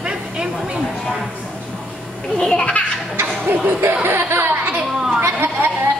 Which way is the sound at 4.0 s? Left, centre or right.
Right.